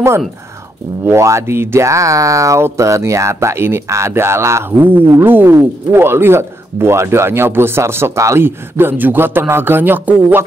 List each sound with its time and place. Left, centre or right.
1.2 s speech: right
4.6 s a man's voice: right